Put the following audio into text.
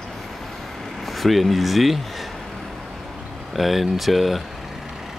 Free and easy, and.